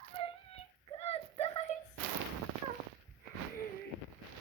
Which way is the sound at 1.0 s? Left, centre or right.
Left.